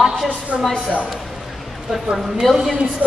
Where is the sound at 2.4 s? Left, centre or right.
Centre.